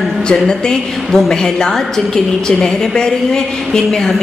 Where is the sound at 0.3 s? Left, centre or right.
Centre.